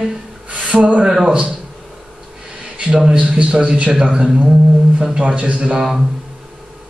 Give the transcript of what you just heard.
Fără rost. Și Domnul Iisus Hristos zice, dacă nu vă întoarceți de la